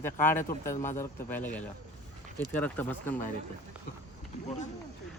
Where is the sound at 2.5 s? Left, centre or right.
Centre.